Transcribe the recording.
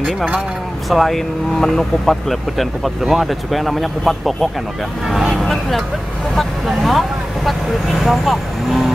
Ini memang selain menu kupat glebet dan kupat blengong ada juga yang namanya kupat bokok ya, Nok ya? Kupat glebet, kupat blengong, kupat bongkok.